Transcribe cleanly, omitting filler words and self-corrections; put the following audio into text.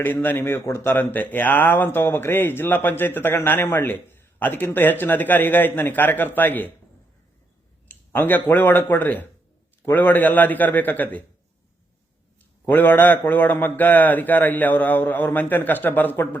ಕಡೆಯಿಂದ ನಿಮಗೆ ಕೊಡ್ತಾರಂತೆ. ಯಾವನ್ ತಗೋಬೇಕ್ರಿ? ಜಿಲ್ಲಾ ಪಂಚಾಯತಿ ತಗೊಂಡು ನಾನೇ ಮಾಡಲಿ. ಅದಕ್ಕಿಂತ ಹೆಚ್ಚಿನ ಅಧಿಕಾರ ಈಗ ಐತೆ ನನಗೆ ಕಾರ್ಯಕರ್ತಾಗಿ. ಅವಂಗೆ ಕೋಳಿವಾಡಕ್ಕೆ ಕೊಡ್ರಿ. ಕೋಳಿವಾಡಿಗೆ ಎಲ್ಲ ಅಧಿಕಾರ ಬೇಕಾಕತಿ. ಕೋಳಿವಾಡ ಮಗ್ಗ ಅಧಿಕಾರ ಇಲ್ಲಿ. ಅವ್ರ ಮನ್ತನ ಕಷ್ಟ ಬರೆದು ಕೊಟ್ಬಿಟ್ಟು.